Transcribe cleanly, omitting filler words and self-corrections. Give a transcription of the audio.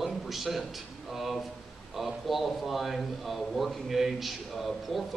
1% of qualifying working age poor.